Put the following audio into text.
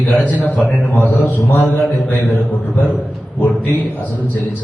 గడిచిన 12 మాసాలు సుమారుగా 70,000 కోట్ల రూపాయలు వడ్డీ అసలు చెల్లించ.